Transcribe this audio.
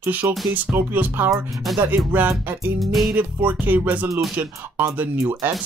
to showcase Scorpio's power and that it ran at a native 4K resolution on the new